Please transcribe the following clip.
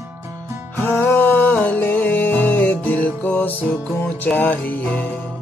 हाले दिल को सुकून चाहिए।